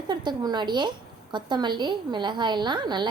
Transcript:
வறுக்கிறதுக்கு முன்னாடியே கொத்தமல்லி மிளகாயெல்லாம் நல்லா